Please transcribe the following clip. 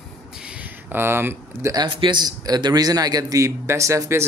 The FPS, the reason I get the best FPS